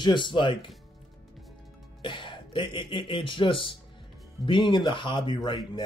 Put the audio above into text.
Just like, it's just being in the hobby right now.